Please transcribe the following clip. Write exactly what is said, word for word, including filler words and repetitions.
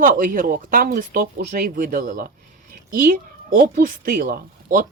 Огірок, там листок уже й видалила. І опустила. От.